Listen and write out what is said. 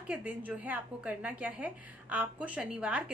के दिन जो है आपको करना क्या है, आपको शनिवार के